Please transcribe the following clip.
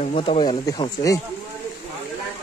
म तपाईँहरूलाई देखाउँछु है।